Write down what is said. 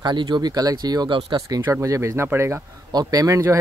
खाली जो भी कलर चाहिए होगा उसका स्क्रीनशॉट मुझे भेजना पड़ेगा और पेमेंट जो है।